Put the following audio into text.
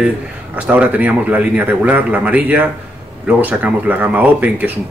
Hasta ahora teníamos la línea regular, la amarilla, luego sacamos la gama Open, que es un